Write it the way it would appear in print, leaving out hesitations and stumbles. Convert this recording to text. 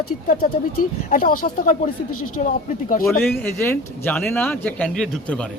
চিৎকার চেঁচামেচি, একটা অস্বাস্থ্যকর পরিস্থিতি সৃষ্টি হলো, অপ্রীতিকর। পোলিং এজেন্ট জানে না যে ক্যান্ডিডেট ঢুকতে পারে।